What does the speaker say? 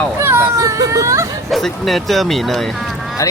แบบ signature หมี่เนย อัน